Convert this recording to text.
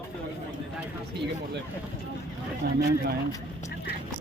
แม่งถ่าย